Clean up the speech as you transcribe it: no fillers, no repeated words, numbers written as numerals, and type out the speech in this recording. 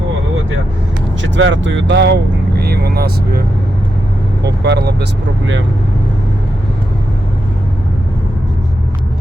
Але от я четвертою дав, і вона собі поперла без проблем.